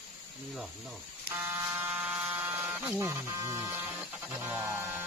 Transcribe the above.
Ni lah, no. Wah.